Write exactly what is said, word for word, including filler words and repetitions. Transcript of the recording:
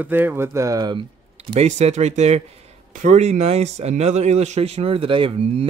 There with the um, base set right there. Pretty nice. Another illustration rare that I have never.